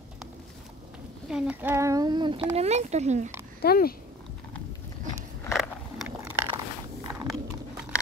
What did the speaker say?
Ya nos quedaron un montón de mentos, niña. Dame.